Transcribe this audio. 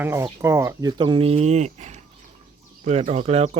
างออกก็อยู่ตรงนี้ เปิดออกแล้วก็